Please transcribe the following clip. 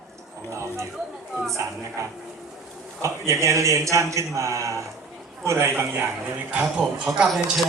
ของเราเนี่ยคุณสันนะครับ ขออยากจะเรียนท่านขึ้นมา พูดอะไรบางอย่างได้ไหมครับ ครับผมขอกราบเรียนเชิญ